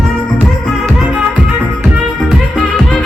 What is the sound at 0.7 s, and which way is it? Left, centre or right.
Music, centre.